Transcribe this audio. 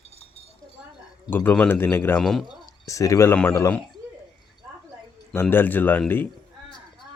గుబ్రమణ దిన గ్రామం, సిరివెల్ల మండలం, నంద్యాల జిల్లా అండి.